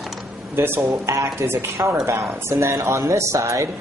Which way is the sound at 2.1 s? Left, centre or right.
Right.